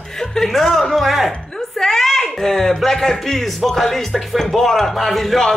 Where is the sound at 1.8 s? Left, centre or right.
Centre.